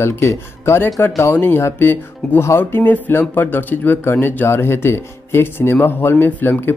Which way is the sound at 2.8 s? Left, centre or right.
Left.